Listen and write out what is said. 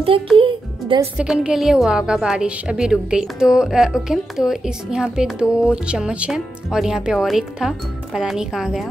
मतलब कि 10 सेकंड के लिए हुआ होगा बारिश, अभी रुक गई। तो ओके, तो इस यहाँ पे 2 चम्मच है और यहाँ पे और एक था, पता नहीं कहाँ गया।